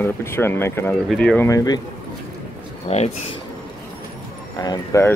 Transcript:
Another picture and make another video maybe, right? And there.